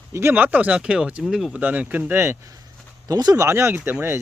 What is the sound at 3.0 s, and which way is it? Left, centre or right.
Speech, right.